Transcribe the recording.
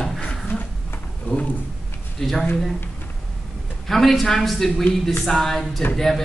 Oh, did y'all hear that? How many times did we decide to debit?